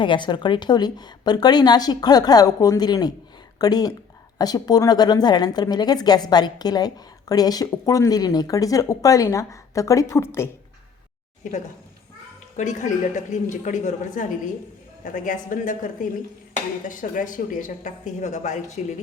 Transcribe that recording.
गॅसवर कढी ठेवली, पण कढी ना अशी खळखळा उकळून दिली नाही. कढी अशी पूर्ण गरम झाल्यानंतर मी लगेच गॅस बारीक केला आहे. कढी अशी उकळून दिली नाही. कढी जर उकळली ना तर कढी फुटते. हे बघा, कढी खाली लटकली म्हणजे कढी बरोबर झालेली आहे. आता गॅस बंद करते मी आणि आता सगळ्यात शेवटी याच्यात टाकते. हे बघा, बारीक चिरलेली.